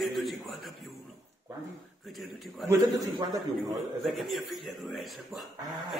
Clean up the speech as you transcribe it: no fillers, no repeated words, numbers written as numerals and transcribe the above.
250 più 1. Quanti? 250 250 più 1, esatto. Perché mia figlia doveva essere qua. Ah.